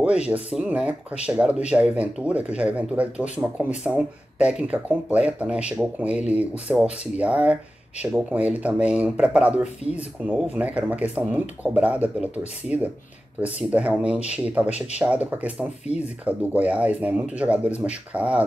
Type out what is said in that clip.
Hoje, assim, né, com a chegada do Jair Ventura, que o Jair Ventura ele trouxe uma comissão técnica completa, né, chegou com ele o seu auxiliar, chegou com ele também um preparador físico novo, né, que era uma questão muito cobrada pela torcida. A torcida realmente estava chateada com a questão física do Goiás, né, muitos jogadores machucados.